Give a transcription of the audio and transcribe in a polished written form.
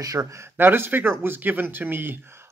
Now this figure was given to me